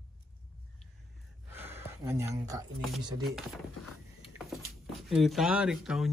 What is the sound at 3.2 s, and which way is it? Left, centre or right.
Speech, centre.